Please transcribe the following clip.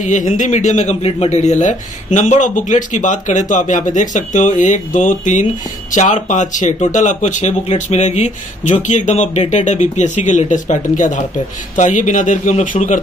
ये हिंदी मीडियम में complete material है। Number of booklets की बात करें तो आप यहाँ पे देख सकते हो 1 2 3 4 5 6, टोटल आपको 6 बुकलेट्स मिलेगी जो कि एकदम अपडेटेड है बीपीएससी के लेटेस्ट पैटर्न के आधार पर। तो आइए बिना देर के हम लोग शुरू करते।